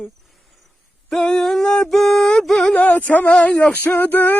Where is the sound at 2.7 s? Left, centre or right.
Left.